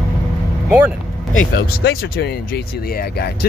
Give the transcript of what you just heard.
Morning. Hey folks, thanks for tuning in, JT the Ag Guy.